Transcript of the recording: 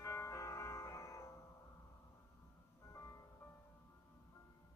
(no speech)